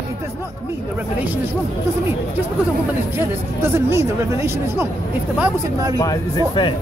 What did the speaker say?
It does not mean the revelation is wrong. It doesn't mean, just because a woman is jealous doesn't mean the revelation is wrong. If the Bible said marry... But is it fair?